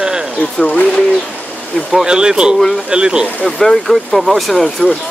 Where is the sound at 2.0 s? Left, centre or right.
Right.